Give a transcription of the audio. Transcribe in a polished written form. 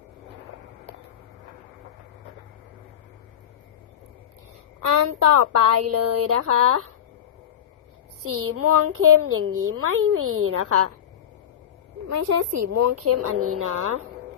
อันต่อไปเลยนะคะ สีม่วงเข้มอย่างนี้ไม่มีนะคะ ไม่ใช่สีม่วงเข้มอันนี้นะ